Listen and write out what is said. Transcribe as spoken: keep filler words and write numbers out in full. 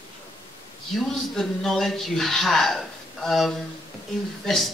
Use the knowledge you have. Um, invest.